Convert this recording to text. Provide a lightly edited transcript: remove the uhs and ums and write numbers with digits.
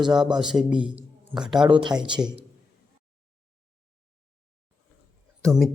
જવાબ આવશે બી, ઘટાડો થાય છે. તો.